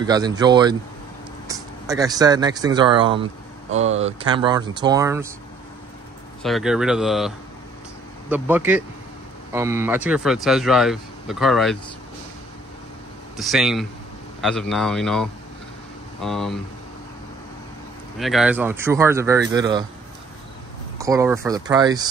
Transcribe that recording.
You guys enjoyed. Like I said, next things are camber arms and toe arms. So I gotta get rid of the bucket. I took it for a test drive. The car rides the same as of now, you know. Yeah, guys, Truhart is a very good coilover for the price.